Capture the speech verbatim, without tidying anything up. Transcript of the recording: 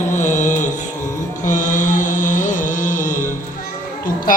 सुख. तुका.